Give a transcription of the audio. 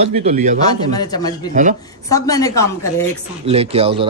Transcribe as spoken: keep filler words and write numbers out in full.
भी तो लिया था। हाँ जी, मैंने चम्मच भी है ना? सब मैंने काम करे एक साथ। लेके आओ जरा।